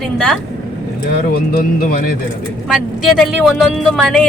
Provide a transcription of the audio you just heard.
ಎಲ್ಲರೂ ಒಂದೊಂದು ಮನೆ ಇದೆ ನೋಡಿ. ಮಧ್ಯದಲ್ಲಿ ಒಂದೊಂದು ಮನೆ.